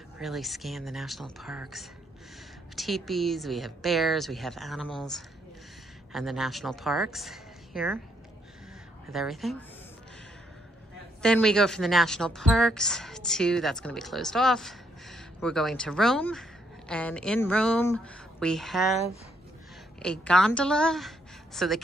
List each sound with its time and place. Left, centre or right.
0.2 s a woman's voice: centre
9.1 s a woman's voice: centre
11.2 s a woman's voice: centre
20.0 s a woman's voice: centre